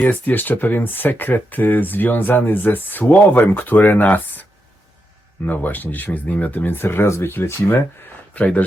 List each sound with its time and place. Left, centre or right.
0.0 s speech: left
5.5 s speech: left
8.4 s speech: left